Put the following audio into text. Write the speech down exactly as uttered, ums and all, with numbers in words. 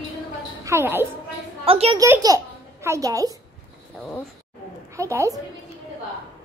Hi guys. Okay, okay, okay. Hi guys. Hi guys.